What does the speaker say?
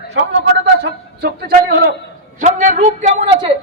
সংঘ কতটা শক্তিশালী হলো, সংঘের রূপ কেমন আছে?